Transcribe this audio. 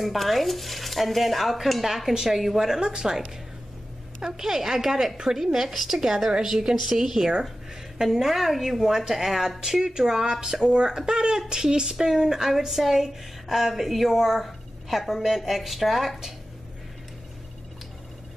Combine, and then I'll come back and show you what it looks like. Okay, I got it pretty mixed together, as you can see here. And now you want to add 2 drops, or about a teaspoon, I would say, of your peppermint extract.